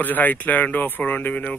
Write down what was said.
കുറച്ച് ഹൈറ്റിലായതുകൊണ്ട് off road വണ്ടി പിന്നെ.